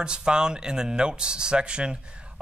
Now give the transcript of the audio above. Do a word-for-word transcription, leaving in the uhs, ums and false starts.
Found in the notes section.